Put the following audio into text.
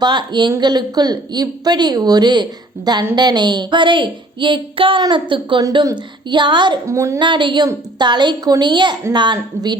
எங்களுக்குள் இப்படி ஒரு தண்டனை. அவரை எக்காரணத்து கொண்டும் யார் முன்னாடியும் தலை குனிய நான் விட.